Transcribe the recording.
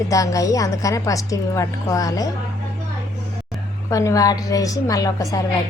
దంగాయి. అందుకనే ఫస్ట్ ఇవి పట్టుకోవాలి. కొన్ని వాటర్ వేసి మళ్ళీ ఒకసారి.